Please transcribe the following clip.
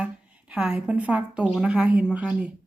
ถ่าให้เพิ่นฟักโตนะคะ เห็นบ่คะนี่